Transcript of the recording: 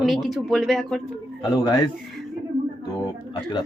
উনি কিছু বলবে এখন। হ্যালো গাইস, তো আজকে।